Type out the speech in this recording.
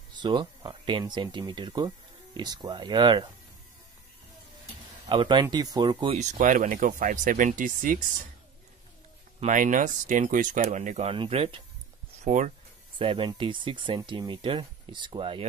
सो 10 सेन्टिमिटरको square. अब 24 को square भनेको 576 माइनस 10 को स्क्वायर भनेको 100, 476 सेन्टिमिटर स्क्वायर।